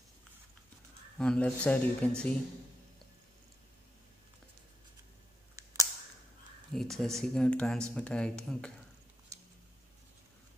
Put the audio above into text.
On left side you can see it's a signal transmitter, I think.